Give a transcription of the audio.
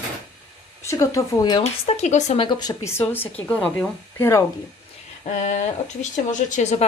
Przygotowuję z takiego samego przepisu, z jakiego robię pierogi. Oczywiście możecie zobaczyć.